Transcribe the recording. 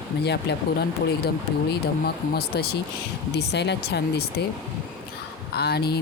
म्हणजे आपल्या पुरणपोळी एकदम पिवळी धमक मस्त अशी दिसायला छान दिसते. आणि.